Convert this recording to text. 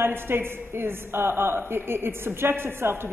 United States it subjects itself to